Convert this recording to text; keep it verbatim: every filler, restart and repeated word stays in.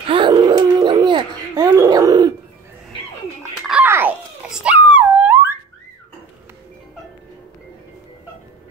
Um, um, um, um. I stop.